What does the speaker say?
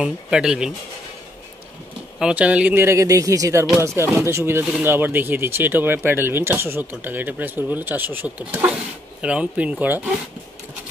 Pedal বিন। আমার channel কিন্তু এর আগে দেখিয়েছি, তারপর আজকে আপনাদের সুবিধাতে কিন্তু আবার দেখিয়ে দিচ্ছি। এটা প্যাডেল বিন 470 টাকা, এটা প্রাইস পড়বে হলো 470 টাকা, রাউন্ড প্রিন্ট করা।